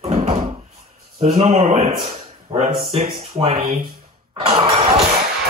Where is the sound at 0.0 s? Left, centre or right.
Right.